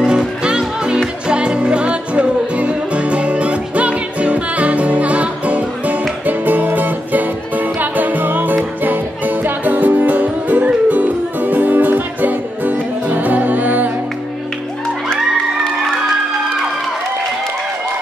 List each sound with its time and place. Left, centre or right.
0.0 s music: centre; by 13.8 s right